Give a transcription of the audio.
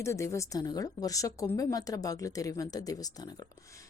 ದೇವಸ್ಥಾನಗಳು ವರ್ಷಕ್ಕೊಮ್ಮೆ ಮಾತ್ರ ಬಾಗಿಲು ತೆರೆಯುವಂಥ ದೇವಸ್ಥಾನಗಳು.